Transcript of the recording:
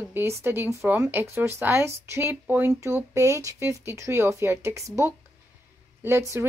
Be studying from exercise 3.2, page 53 of your textbook. Let's read.